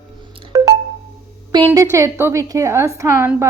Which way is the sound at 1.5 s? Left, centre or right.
Right.